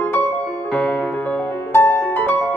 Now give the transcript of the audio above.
(no speech)